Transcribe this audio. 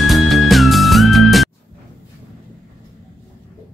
(no speech)